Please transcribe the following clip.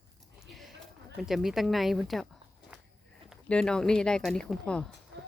มันจะมีตังในพุ้นเจ้า เดินออกนี่ได้ก่อนี่คุณพ่อ